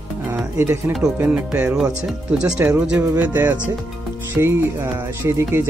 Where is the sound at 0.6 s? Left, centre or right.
Right.